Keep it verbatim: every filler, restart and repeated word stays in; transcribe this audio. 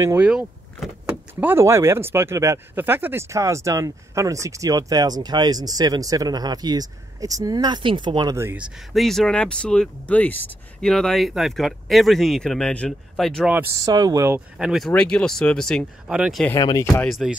Wheel. By the way, we haven't spoken about the fact that this car's done hundred sixty odd thousand Ks in seven, seven and a half years. It's nothing for one of these. These are an absolute beast. You know, they, they've got everything you can imagine. They drive so well, and with regular servicing, I don't care how many Ks these